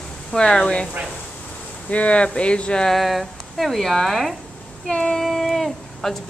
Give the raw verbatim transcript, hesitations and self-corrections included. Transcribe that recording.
Where are we? Europe, Asia. There we are. Yay! I'll do